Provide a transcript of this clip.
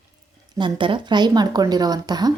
ನಂತರ ಫ್ರೈ ಮಾಡ್ಕೊಂಡಿರುವಂತಹ.